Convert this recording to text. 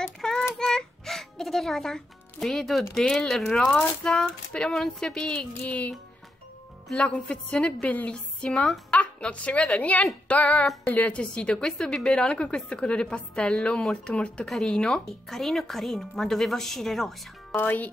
Qualcosa. Vedo del rosa. Vedo del rosa. Speriamo non sia Piggy. La confezione è bellissima. Ah, non si vede niente. Allora c'è uscito questo biberon con questo colore pastello molto molto carino. Carino è carino, ma doveva uscire rosa. Poi